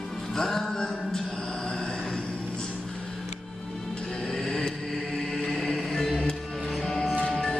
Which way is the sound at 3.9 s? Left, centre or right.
Left.